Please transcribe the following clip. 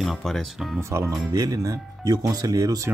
Não aparece, não fala o nome dele, né? E o conselheiro, o Sr.